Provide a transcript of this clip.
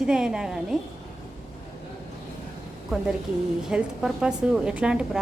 అయినా కానీ కొందరికి హెల్త్ పర్పస్ ఎట్లాంటి.